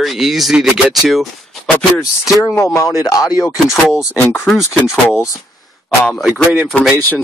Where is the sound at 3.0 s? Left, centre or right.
Left.